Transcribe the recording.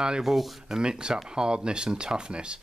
Malleable and mix up hardness and toughness.